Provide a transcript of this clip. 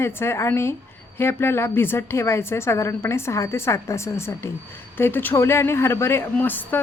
घ्यायचं आहे आणि हे आपल्याला भिजत ठेवायचं आहे साधारणपणे 6 ते 7 तासांसाठी. तर इथे छोले आणि हरभरे मस्त.